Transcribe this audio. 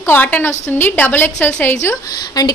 Cotton వస్తుంది, XXL size. And.